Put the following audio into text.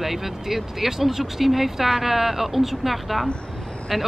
Het eerste onderzoeksteam heeft daar onderzoek naar gedaan. En